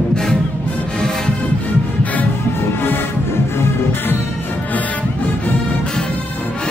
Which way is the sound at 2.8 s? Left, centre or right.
Left.